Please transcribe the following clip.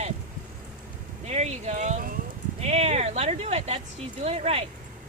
There you go. There. Let her do it. She's doing it right.